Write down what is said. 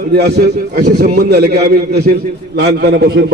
म्हणजे असे संबंध झाले की आम्ही जसे लहानपणापासून.